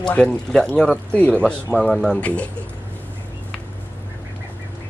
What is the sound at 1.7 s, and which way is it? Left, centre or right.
Speech, centre.